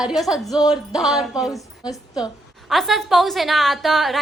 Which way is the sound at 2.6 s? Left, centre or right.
Centre.